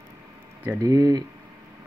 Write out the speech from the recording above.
Jadi.